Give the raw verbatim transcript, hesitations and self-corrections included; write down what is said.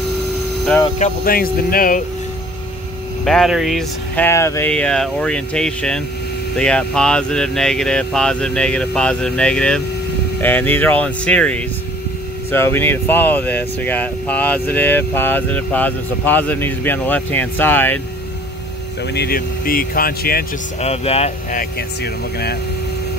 So a couple things to note. Batteries have a uh, orientation. They got positive, negative, positive, negative, positive, negative, and these are all in series. So we need to follow this. We got positive, positive, positive. So positive needs to be on the left-hand side. So we need to be conscientious of that. I can't see what I'm looking at.